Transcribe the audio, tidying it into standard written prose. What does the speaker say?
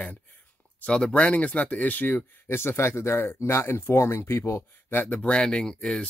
So the branding is not the issue. It's the fact that they're not informing people that the branding is